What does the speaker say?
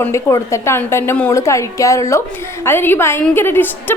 കൊണ്ട് കൊടുത്തിട്ടാണ് കേട്ടോ എന്റെ മോള് കഴിക്കാറുള്ളൂ. അതെനിക്ക് ഭയങ്കരമായിട്ട്.